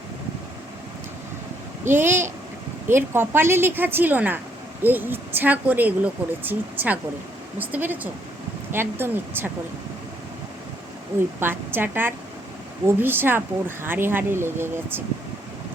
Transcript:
এর কপালে লেখা ছিল না, এ ইচ্ছা করে এগুলো করেছে, ইচ্ছা করে, বুঝতে পেরেছো? একদম ইচ্ছা করে। ওই বাচ্চাটার অভিশাপ ওর হাড়ে হাড়ে লেগে গেছে।